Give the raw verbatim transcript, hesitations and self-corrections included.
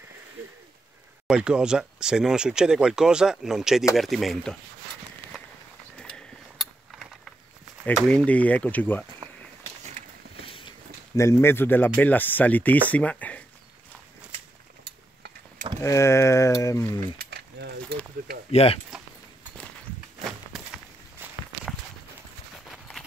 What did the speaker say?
Qualcosa, se non succede qualcosa non c'è divertimento. E quindi eccoci qua, nel mezzo della bella salitissima. Ehm, Yeah, go to the car. Yeah.